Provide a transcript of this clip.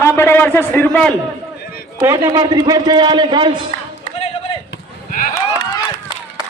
Versus Nirmal. Court number 3 report చేయాలి girls.